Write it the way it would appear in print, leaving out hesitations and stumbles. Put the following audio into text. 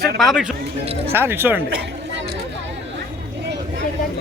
బాబు ఇటు సార్, ఇటు చూడండి.